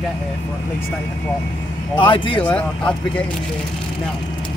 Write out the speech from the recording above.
Get here for at least 8 o'clock. Ideally, I'd be getting here now.